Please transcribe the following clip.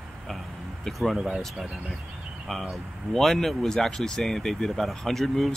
the coronavirus pandemic. One was actually saying that they did about 100 moves.